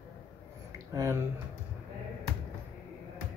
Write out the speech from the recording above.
And.